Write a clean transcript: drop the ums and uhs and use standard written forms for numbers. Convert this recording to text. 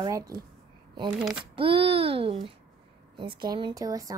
Already. And his boom! His came into a song.